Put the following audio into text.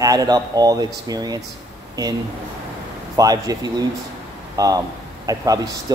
Added up all the experience in 5 Jiffy Lubes, I probably still